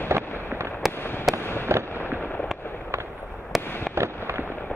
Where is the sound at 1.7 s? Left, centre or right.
Right.